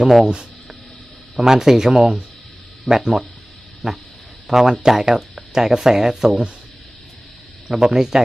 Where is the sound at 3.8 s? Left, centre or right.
Right.